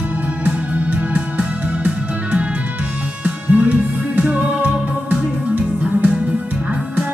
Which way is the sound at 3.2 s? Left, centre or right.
Right.